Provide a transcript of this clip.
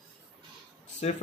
Safe.